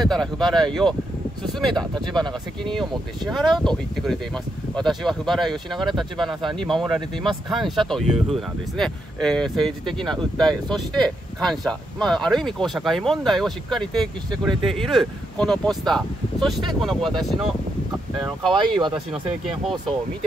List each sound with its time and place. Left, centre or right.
0.0 s speech: centre
2.1 s speech: centre
18.5 s speech: centre
19.4 s speech: centre